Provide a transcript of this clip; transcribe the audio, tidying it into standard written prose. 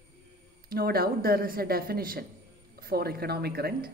No doubt there is a definition for economic rent.